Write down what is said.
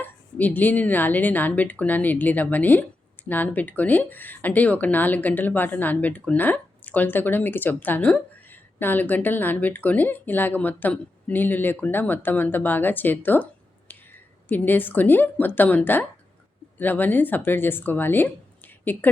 ఇడ్లీని నేను ఆల్రెడీ నానబెట్టుకున్నాను. ఇడ్లీ రవ్వని నానబెట్టుకొని, అంటే ఒక 4 గంటల పాటు నానబెట్టుకున్న కొలత కూడా మీకు చెప్తాను. 4 గంటలు నానబెట్టుకొని ఇలాగ మొత్తం నీళ్ళు లేకుండా మొత్తం అంతా బాగా చేత్తో పిండేసుకొని మొత్తం అంతా రవ్వని సపరేట్ చేసుకోవాలి. ఇక్కడ.